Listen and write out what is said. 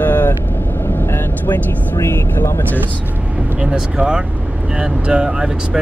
123 kilometers in this car, and I've